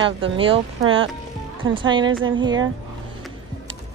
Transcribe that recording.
Have the meal prep containers in here.